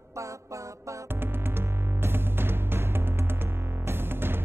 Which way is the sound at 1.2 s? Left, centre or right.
Right.